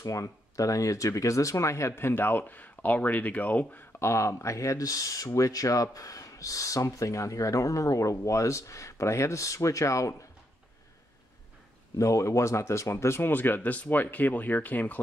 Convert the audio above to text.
One that I needed to do, because this one I had pinned out all ready to go. I had to switch up something on here. I don't remember what it was, but I had to switch out. No, it was not this one. This one was good. This white cable here came clean.